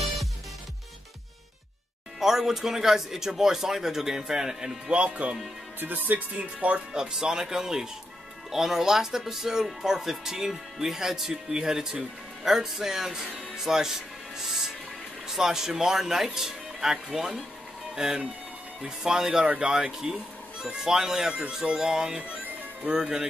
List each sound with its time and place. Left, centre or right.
2.1 s speech: centre
4.9 s speech: right
5.8 s speech: right
6.3 s speech: right
6.9 s speech: centre
19.4 s speech: right
21.3 s speech: right